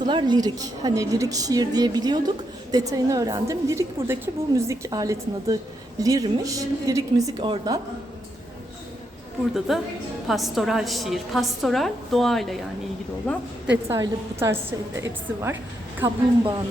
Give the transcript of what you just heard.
Lirik. Hani lirik şiir diye biliyorduk. Detayını öğrendim. Lirik buradaki bu müzik aletin adı lirmiş. Lirik müzik oradan. Burada da pastoral şiir. Pastoral doğayla yani ilgili olan detaylı bu tarz şeyler hepsi var. Kaplumbağanın.